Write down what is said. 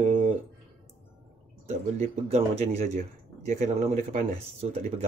Tak boleh pegang macam ni saja. Dia akan lama-lama dia akan panas. So tak boleh pegang.